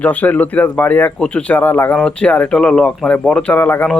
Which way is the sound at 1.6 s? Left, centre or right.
Left.